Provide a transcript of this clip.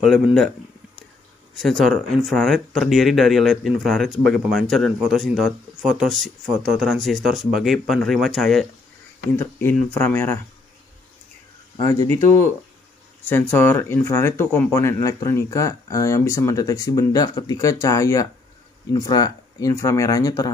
Oleh benda. Sensor infrared terdiri dari LED infrared sebagai pemancar dan fototransistor sebagai penerima cahaya inframerah. Jadi itu sensor infrared itu komponen elektronika yang bisa mendeteksi benda ketika cahaya inframerahnya